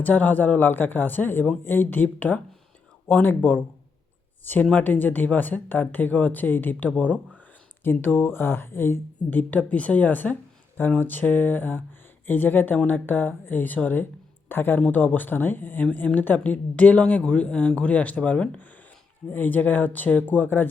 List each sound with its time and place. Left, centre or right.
0.0 s speech: left
4.7 s a woman's voice: left
9.4 s a woman's voice: left